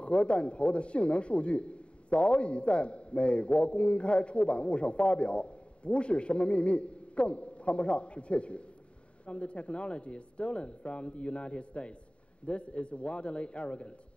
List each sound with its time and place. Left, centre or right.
0.0 s a man's voice: left